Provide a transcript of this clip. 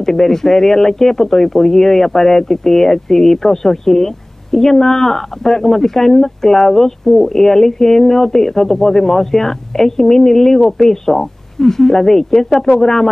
Την περιφέρεια αλλά και από το Υπουργείο η απαραίτητη, έτσι, προσοχή, για να πραγματικά είναι ένας κλάδος που η αλήθεια είναι ότι, θα το πω δημόσια, έχει μείνει λίγο πίσω. Δηλαδή και στα προγράμματα.